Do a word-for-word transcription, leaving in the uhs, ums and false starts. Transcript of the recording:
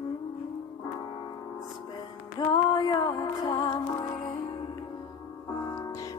Spend all your time waiting.